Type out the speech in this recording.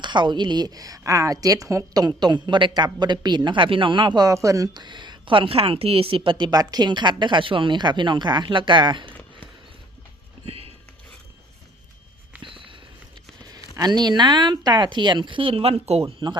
เข้าอีหลี 76 ตรงๆ บ่ได้กลับบ่ได้ปีนเนาะค่ะพี่น้องเนาะ เพราะว่าเพิ่นค่อนข้างที่สิปฏิบัติเคร่งครัดเด้อค่ะ ช่วงนี้ค่ะ พี่น้องค่ะ แล้วก็ อันนี้น้ำตาเทียนคืนวันโกนเนาะค่ะ